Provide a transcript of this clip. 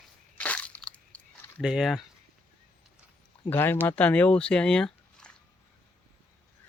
ગાય માતાને એવું છે અહીંયા.